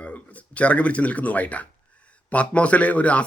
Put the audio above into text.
ചിറക് വിരിച്ച് നിൽക്കുന്നതുമായിട്ടാണ്. പത്മോസിലെ ഒരു.